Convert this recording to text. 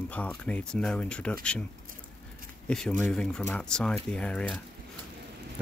Park needs no introduction. If you're moving from outside the area,